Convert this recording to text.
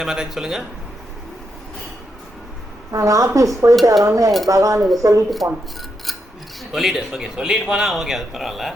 மாதாஜி சொல்லுங்க. நான் ஆபீஸ் போயிட்டு வரோன்னு பகவானுக்கு சொல்லிட்டு போனேன். சொல்லிட்டு, ஓகே, சொல்லிட்டு போனா ஓகே, அது பரவாயில்ல.